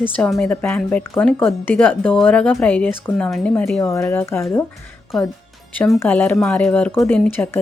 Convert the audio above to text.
Stove మీద pan పెట్టుకొని కొద్దిగా దోరగా ఫ్రై చేసుకుందామండి, మరీ ఓవరగా కాదు. కొంచెం కలర్ మారే వరకు దీన్ని చక్కగా.